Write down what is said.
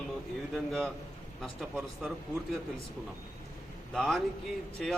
ఏ విధంగా నష్టపరుస్తారో పూర్తిగా తెలుసుకున్నాం. దానికి.